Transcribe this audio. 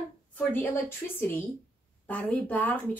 For the electricity، برای برق.